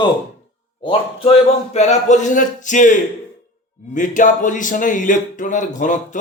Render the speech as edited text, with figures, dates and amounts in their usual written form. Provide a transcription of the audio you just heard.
অর্থ এবং প্যারা পজিশনের চেয়ে মেটা পজিশনে ইলেকট্রনের ঘনত্ব।